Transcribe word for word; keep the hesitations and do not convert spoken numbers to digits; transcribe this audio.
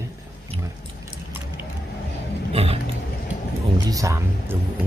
องค์ที่สามดูองค์